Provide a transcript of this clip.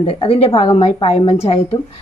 അതിന്റെ ഭാഗമായി പായം പഞ്ചായത്തും.